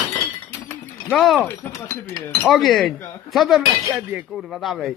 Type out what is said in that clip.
No! Co dla ciebie jest? Ogień! Co to dla ciebie, kurwa, dawaj.